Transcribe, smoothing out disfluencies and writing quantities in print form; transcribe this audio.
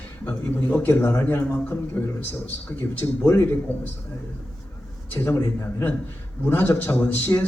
이분이 어깨를 나란히 할 만큼 교회를 세웠어. 그게 지금 뭘 이렇게 제정을 했냐면은 문화적 차원,